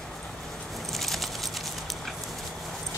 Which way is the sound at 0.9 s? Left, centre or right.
Centre.